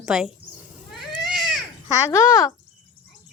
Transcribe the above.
পাই। হ্যাঁ গো।